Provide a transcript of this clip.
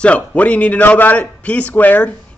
So what do you need to know about it? P squared.